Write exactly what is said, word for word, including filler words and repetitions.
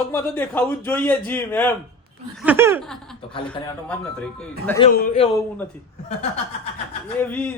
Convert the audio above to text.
બ્લોગમાં તો દેખાવું જ જોઈએ જીમ એમ. તો ખાલી ખાલી આટો માર ને તો એ કઈ. ના, એવું એવું હું નથી એવી.